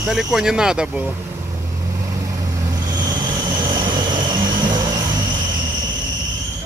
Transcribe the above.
Далеко не надо было.